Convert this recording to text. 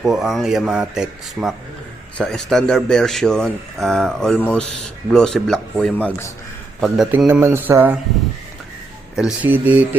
Po ang Yamaha TXMAX. Sa standard version, almost glossy black po yung mags. Pagdating naman sa LCD.